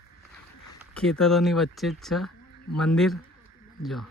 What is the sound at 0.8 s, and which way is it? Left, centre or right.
Speech, centre.